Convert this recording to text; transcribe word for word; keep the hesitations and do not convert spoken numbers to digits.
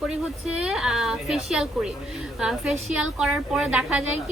করি হচ্ছে ফেসিয়াল করি। ফেসিয়াল করার পরে দেখা যায় কি।